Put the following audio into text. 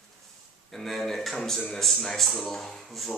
And then it comes in this nice little